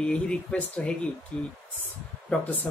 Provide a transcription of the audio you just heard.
यही रिक्वेस्ट रहेगी कि डॉक्टर।